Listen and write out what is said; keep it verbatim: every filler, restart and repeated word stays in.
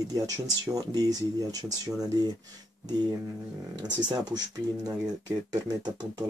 Di accensione, di, sì, di accensione di, di mm, un sistema push pin che, che permette appunto.